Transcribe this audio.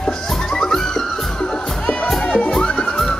(no speech)